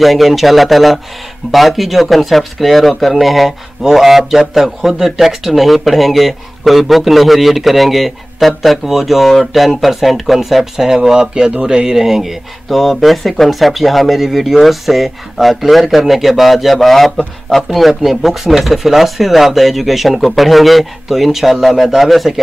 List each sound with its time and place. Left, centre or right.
0.0 s speech: centre
11.0 s speech: right; by 22.3 s centre